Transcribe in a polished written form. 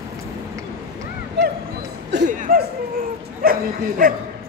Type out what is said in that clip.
Valentino.